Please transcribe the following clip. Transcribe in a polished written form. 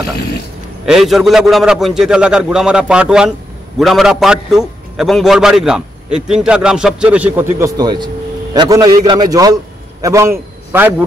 এই চরগুলা গুড়ামারা পঞ্চায়েত এলাকার গুড়ামারা part 1, গুড়ামারা part 2 এবং বরবাড়ি গ্রাম, এই তিনটা গ্রাম সবচেয়ে বেশি ক্ষতিগ্রস্ত হয়েছে। এখনও এই গ্রামে জল এবং প্রায়।